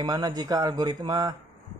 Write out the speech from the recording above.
Bagaimana jika algoritma